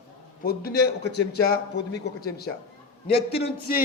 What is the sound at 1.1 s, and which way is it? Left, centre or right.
A man's voice, left.